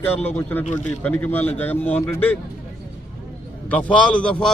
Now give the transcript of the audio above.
అధికారంలోకి వచ్చినటువంటి పనికిమాలిన జగన్మోహన్ రెడ్డి దఫాలు.